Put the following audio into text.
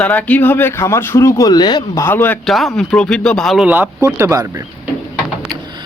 তারা কিভাবে খামার শুরু করলে ভালো একটা প্রফিট বা ভালো লাভ করতে পারবে।